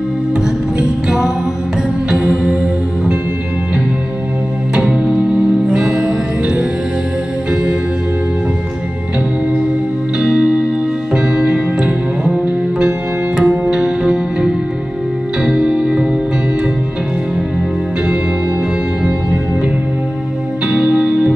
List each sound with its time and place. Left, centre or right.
0.7 s music: centre
4.7 s music: centre
10.1 s music: centre
20.6 s music: centre